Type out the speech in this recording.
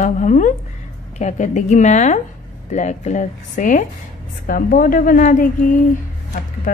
अब हम क्या कर देगी ma'am, black colour से इसका बॉर्डर बना देगी। आपके पास।